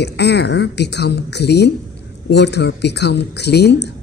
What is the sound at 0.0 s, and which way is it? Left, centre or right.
Speech, left.